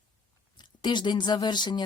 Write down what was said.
Тиждень завершення.